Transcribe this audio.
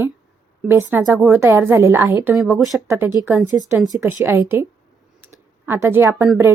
बेसनाचा घोळ तयार झालेला आहे. तुम्ही बघू शकता त्याची कन्सिस्टन्सी कशी आहे ते. आता जे आपण ब्रेड